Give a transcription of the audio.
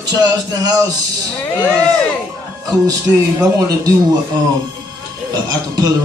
Charleston House. Cool Steve. I want to do a acapella.